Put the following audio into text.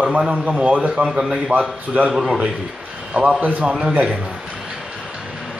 वर्मा ने उनका मुआवजा कम करने की बात शुजालपुर में उठाई थी। अब आपका इस मामले में क्या कहना है?